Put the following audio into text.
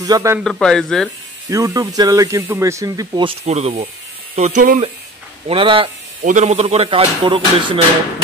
সুজাতা এন্টারপ্রাইজের ইউটিউব চ্যানেলে কিন্তু মেশিনটি পোস্ট করে দেবো। তো চলুন, ওনারা ওদের মতন করে কাজ করুক মেশিনের।